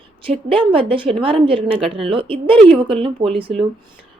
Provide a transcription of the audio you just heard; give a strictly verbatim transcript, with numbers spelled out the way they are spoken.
Check dam వద్ద శనివారం జరిగిన ఘటనలో ఇద్దరు యువకులను పోలీసులు.